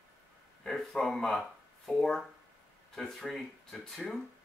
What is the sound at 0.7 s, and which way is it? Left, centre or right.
Speech, centre.